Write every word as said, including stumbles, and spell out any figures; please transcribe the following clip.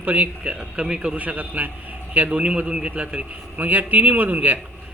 पण एक कमी करू शकत नाही. ह्या दोन्हीमधून घेतला तरी. मग ह्या तिन्हीमधून घ्या.